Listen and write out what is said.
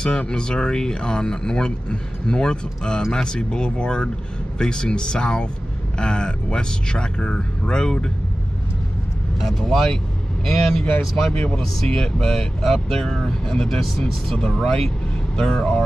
Missouri on North Massey Boulevard, facing south at West Tracker Road at the light. And you guys might be able to see it, but up there in the distance to the right, there are